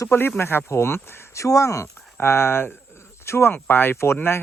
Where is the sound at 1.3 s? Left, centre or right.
Left.